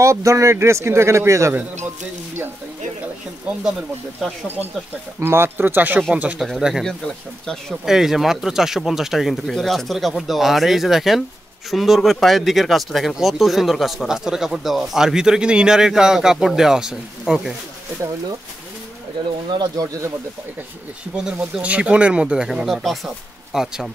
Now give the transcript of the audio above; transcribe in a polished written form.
সব ধরনের ড্রেস কিন্তু এখানে পেয়ে যাবেন। মধ্যে ইন্ডিয়ান কালেকশন কম দামের মধ্যে 450 টাকা, মাত্র 450 টাকা। দেখেন ইন্ডিয়ান কালেকশন 450। এই যে মাত্র 450 টাকা কিন্তু পেয়ে যাচ্ছেন। আস্তরের কাপড় দেওয়া। আর এই যে দেখেন সুন্দর করে পায়ের দিকের কাজটা দেখেন কত সুন্দর কাজ করা, আস্তরের কাপড় দেওয়া আছে। আর ভিতরে কিন্তু ইনারের কাপড় দেওয়া আছে। ওকে, এটা হলো ওড়নাটা জর্জেটের মধ্যে, এটা শিফনের মধ্যে, শিফনের মধ্যে দেখেন ওড়নাটা 5 হাত। আচ্ছা।